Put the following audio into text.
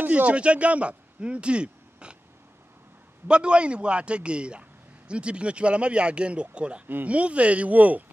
Kino kyegamba nti Bobi Wine bw'ategeera nti bino Kibalama byagenda okukola, move eriwo.